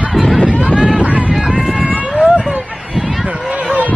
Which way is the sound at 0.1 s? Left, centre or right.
Centre.